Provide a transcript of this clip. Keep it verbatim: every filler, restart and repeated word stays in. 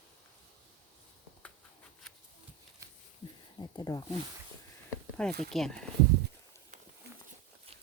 ได้แต่ดอกมัน พอได้ไปแกง